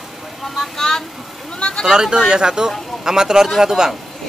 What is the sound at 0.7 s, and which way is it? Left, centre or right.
Vehicle, centre.